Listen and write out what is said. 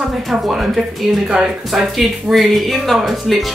Time they have one, I'm definitely gonna go, because I did really, even though I was literally